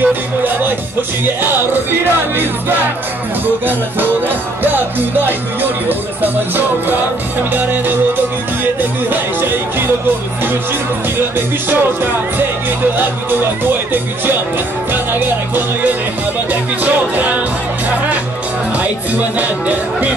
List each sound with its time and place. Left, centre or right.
0.0 s music: right
9.1 s music: right
11.3 s music: right
18.8 s music: centre